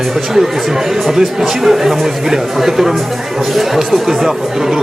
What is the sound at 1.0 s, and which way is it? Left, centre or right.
Speech, centre.